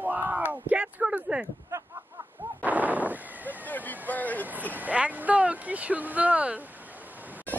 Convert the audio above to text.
Catch করেছে একদম, কি সুন্দর।